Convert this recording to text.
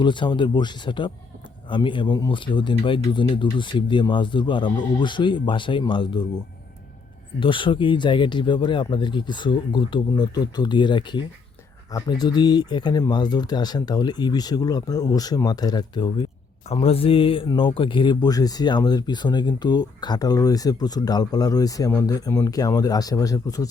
হচ্ছে আমাদের বড়শি সেট। আমি এবং মুসলিহুদ্দিন ভাই দুজনে দুটো ছিপ দিয়ে মাছ ধরবো, আর আমরা অবশ্যই বাসায় মাছ ধরবো। দর্শক, এই জায়গাটির ব্যাপারে আপনাদেরকে কিছু গুরুত্বপূর্ণ তথ্য দিয়ে রাখি। আপনি যদি এখানে মাছ ধরতে আসেন তাহলে এই বিষয়গুলো আপনার অবশ্যই মাথায় রাখতে হবে। আমরা যে নৌকা ঘিরে বসেছি, আমাদের পিছনে কিন্তু খাটাল রয়েছে, প্রচুর ডালপালা রয়েছে, এমনকি আমাদের আশেপাশে প্রচুর।